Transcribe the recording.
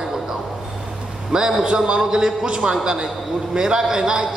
बोलता हूँ। मैं मुसलमानों के लिए कुछ मांगता नहीं। मेरा कहना है।